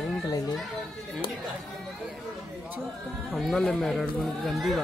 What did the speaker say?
हम ना ले मेहरारू गंदी।